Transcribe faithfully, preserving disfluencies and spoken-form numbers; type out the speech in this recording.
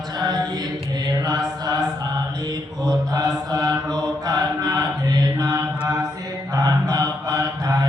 ชยิเถระสสาลีปุตตสะโลกนาเถนะภาสิตังกัปปะทา